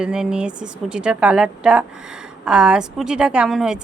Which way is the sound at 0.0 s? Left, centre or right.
Centre.